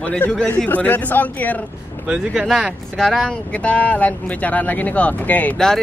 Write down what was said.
Boleh juga sih, boleh Terus gratis ongkir. Boleh juga. Nah, sekarang kita lain pembicaraan lagi nih kok. Oke. Dari